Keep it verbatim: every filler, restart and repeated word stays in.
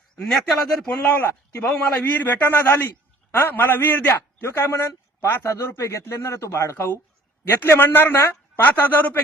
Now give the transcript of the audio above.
नेत्याला जर फोन लावला की भाऊ, मला विहीर भेटाना झाली, हा, मला विहीर द्या, तो काय म्हणन? पाच हजार रुपये घेतले ना रे तू भाडखाऊ, घेतले म्हणणार ना, पाच हजार रुपये.